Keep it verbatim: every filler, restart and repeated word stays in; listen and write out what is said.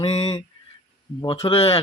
আমি বছরে।